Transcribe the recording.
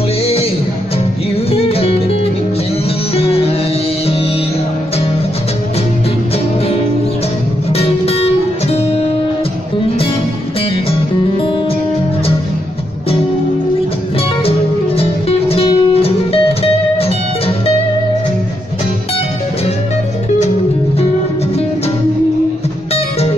You got the in my mind.